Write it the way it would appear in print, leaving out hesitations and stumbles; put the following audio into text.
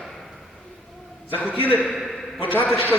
Захотіли почати щось.